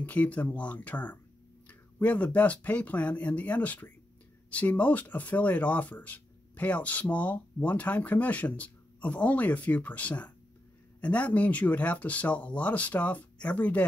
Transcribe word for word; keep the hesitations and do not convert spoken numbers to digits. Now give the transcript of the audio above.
Keep them long term. We have the best pay plan in the industry. See, most affiliate offers pay out small one-time commissions of only a few percent. And that means you would have to sell a lot of stuff every day.